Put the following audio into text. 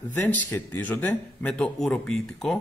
Δεν σχετίζονται με το ουροποιητικό.